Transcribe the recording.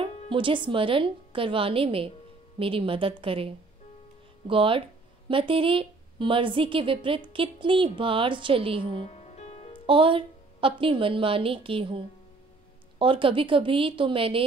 मुझे स्मरण करवाने में मेरी मदद करें। गॉड, मैं तेरे मर्जी के विपरीत कितनी बार चली हूँ और अपनी मनमानी की हूँ, और कभी-कभी तो मैंने।